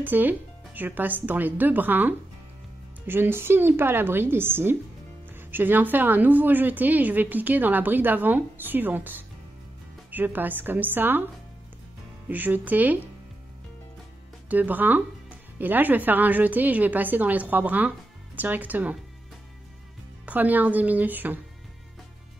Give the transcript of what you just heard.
Je passe dans les deux brins, je ne finis pas la bride ici, je viens faire un nouveau jeté et je vais piquer dans la bride avant suivante. Je passe comme ça, jeté, deux brins, et là je vais faire un jeté et je vais passer dans les trois brins directement. Première diminution.